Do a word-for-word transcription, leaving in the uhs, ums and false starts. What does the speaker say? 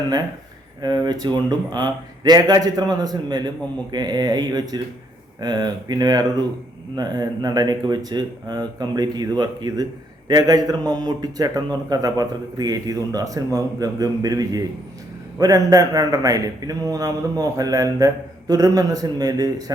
തന്നെ വെച്ചുകൊണ്ടും ആ രേഖാചിത്രം എന്ന സിനിമയിൽ മമ്മൂക്ക എ I വെച്ച് പിന്നെ വേറൊരു നടനെയൊക്കെ വെച്ച് കംപ്ലീറ്റ് ചെയ്ത് വർക്ക് ചെയ്ത് രേഖാചിത്രം മമ്മൂട്ടി ചേട്ടൻ എന്ന് പറഞ്ഞ കഥാപാത്രമൊക്കെ ക്രിയേറ്റ് ചെയ്തുകൊണ്ട് ആ സിനിമ ഗംഭീര വിജയമായി. അപ്പോൾ രണ്ട് രണ്ടെണ്ണമായില്ലേ. പിന്നെ മൂന്നാമത് മോഹൻലാലിന്റെ തുടരും എന്ന സിനിമയിൽ.